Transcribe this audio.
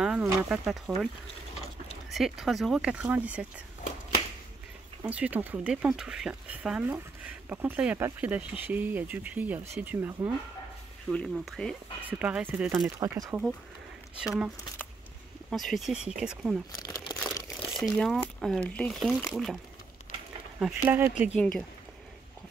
On n'a pas de Patrol. C'est 3,97 €. Ensuite, on trouve des pantoufles femmes. Par contre, là, il n'y a pas de prix d'affiché. Il y a du gris, il y a aussi du marron. Je vais vous les montrer. C'est pareil, ça doit être dans les 3-4 euros, sûrement. Ensuite, ici, qu'est-ce qu'on a? C'est un legging. Oula. Un flared legging.